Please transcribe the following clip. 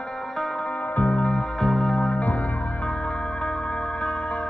(no speech)